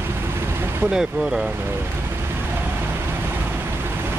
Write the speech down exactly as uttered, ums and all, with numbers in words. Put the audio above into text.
Upp och ner för här nu.